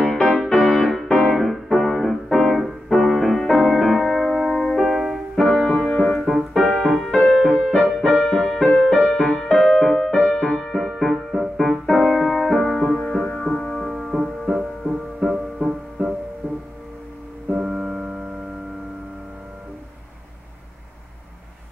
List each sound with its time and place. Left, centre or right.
0.1 s music: centre
5.7 s music: centre
6.1 s music: centre
10.7 s music: centre
13.9 s music: centre
16.4 s music: right
17.6 s music: centre